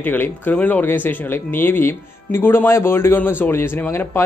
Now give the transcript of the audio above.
കളെയും ക്രിമിനൽ ഓർഗനൈസേഷനുകളെയും നേവിയെയും നിഗൂഢമായ world government സോൾജേഴ്സിനെയും അങ്ങനെ പല